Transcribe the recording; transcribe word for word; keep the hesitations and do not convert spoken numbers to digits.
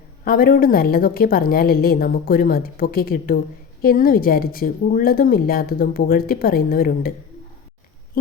അവരോട് നല്ലതൊക്കെ പറഞ്ഞാലല്ലേ നമുക്കൊരു മതിപ്പൊക്കെ കിട്ടൂ എന്ന് വിചാരിച്ച് ഉള്ളതും ഇല്ലാത്തതും പുകഴ്ത്തി പറയുന്നവരുണ്ട്.